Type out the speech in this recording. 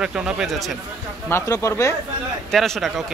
একটা ওড়না পেয়ে যাচ্ছেন, মাত্র পড়বে 1300 টাকা। ওকে।